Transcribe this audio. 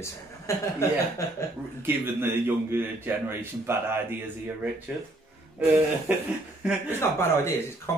Yeah, giving the younger generation bad ideas here, Richard. It's not bad ideas, it's